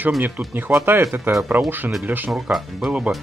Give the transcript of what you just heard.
Чего мне тут не хватает, это проушины для шнурка. Было бы